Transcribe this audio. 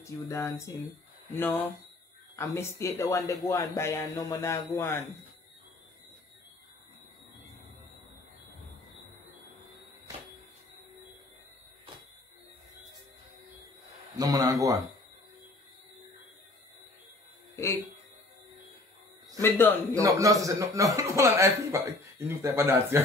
You dancing. No. A mistake the one they go on by and no man go on. No man go on. Hey. Me done. No, no, no, no, hold on, I feel back. You new type of dance.